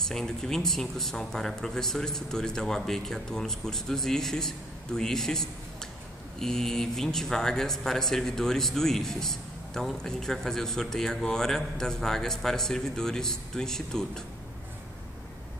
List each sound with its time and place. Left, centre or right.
0.0 s speech: centre